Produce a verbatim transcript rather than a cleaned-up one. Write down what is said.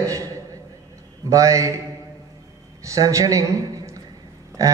By sanctioning.